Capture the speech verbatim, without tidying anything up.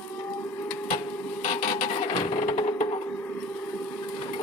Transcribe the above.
(no speech)